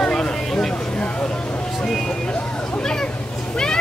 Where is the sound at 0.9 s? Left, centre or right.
Left.